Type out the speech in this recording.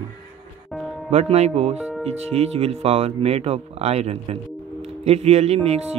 But my gosh, is his willpower made of iron? It really makes